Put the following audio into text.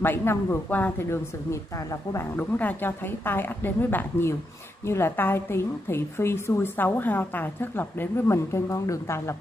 7 năm vừa qua thì đường sự nghiệp tài lộc của bạn đúng ra cho thấy tai ách đến với bạn nhiều, như là tai tiếng, thị phi, xui xấu, hao tài thất lộc đến với mình trên con đường tài lộc.